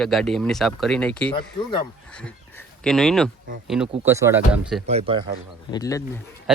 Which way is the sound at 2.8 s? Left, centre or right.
Centre.